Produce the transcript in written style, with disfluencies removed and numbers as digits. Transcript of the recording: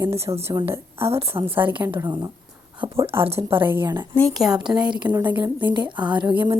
എന്ന് ചോദിച്ചുകൊണ്ട് അവർ സംസാരിക്കാൻ തുടങ്ങുന്നു. അപ്പോൾ അർജുൻ പറയുകയാണ്, നീ ക്യാപ്റ്റനായിരിക്കുന്നുണ്ടെങ്കിലും നിന്റെ ആരോഗ്യം.